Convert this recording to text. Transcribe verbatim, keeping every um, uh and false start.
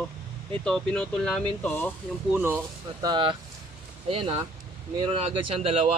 Ito, pinutol namin to, yung puno, at uh, ayan na, meron na agad siyang dalawa.